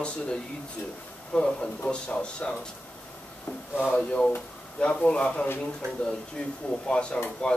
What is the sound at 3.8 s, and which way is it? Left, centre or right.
Speech, left.